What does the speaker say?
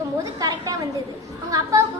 போது கரெக்டாக வந்தது. அவங்க அப்பாவுக்கு.